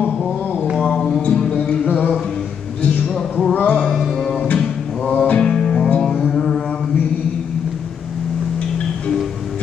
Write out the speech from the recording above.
Oh, I won't let love disrupt, corrupt, oh, interrupt me.